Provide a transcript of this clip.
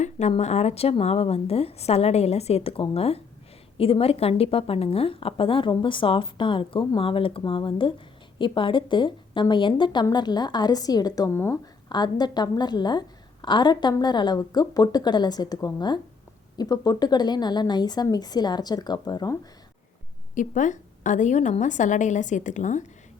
நம்ம அரைச்ச மாவை வந்து சல்லடையில் சேர்த்துக்கோங்க. இது மாதிரி கண்டிப்பாக பண்ணுங்கள், அப்போ தான் ரொம்ப சாஃப்டாக இருக்கும் மாவிளக்கு மாவு வந்து. இப்போ அடுத்து நம்ம எந்த டம்ளரில் அரிசி எடுத்தோமோ அந்த டம்ளரில் அரை டம்ளர் அளவுக்கு பொட்டுக்கடலை சேர்த்துக்கோங்க. இப்போ பொட்டுக்கடலையும் நல்லா நைஸாக மிக்சியில் அரைச்சதுக்கப்புறம் இப்போ அதையும் நம்ம சல்லடையில் சேர்த்துக்கலாம்.